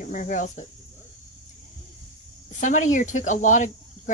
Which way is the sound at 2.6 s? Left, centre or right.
Left.